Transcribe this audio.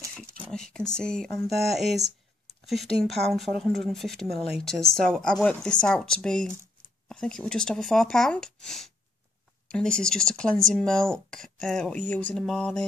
I don't know if you can see on there, is £15 for 150 millilitres. So I worked this out to be, I think it was just over £4. And this is just a cleansing milk, what you use in the morning.